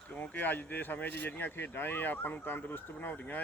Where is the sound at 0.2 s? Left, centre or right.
Left.